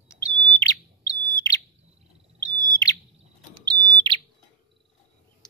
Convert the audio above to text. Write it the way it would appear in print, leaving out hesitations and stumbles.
(no speech)